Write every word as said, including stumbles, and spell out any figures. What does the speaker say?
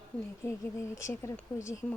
ಹೇಗಿದೆ ವೀಕ್ಷಕರೇ ಪೂಜೆ.